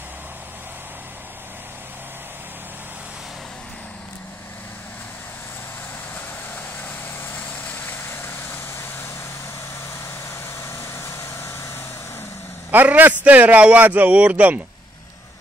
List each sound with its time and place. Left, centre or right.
7.3 s vehicle: left
8.0 s vehicle: left
10.6 s vehicle: left
12.7 s a man's voice: right